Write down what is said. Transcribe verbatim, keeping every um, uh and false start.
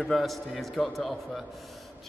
University has got to offer.